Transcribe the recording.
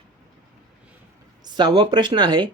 सहावा प्रश्न आहे.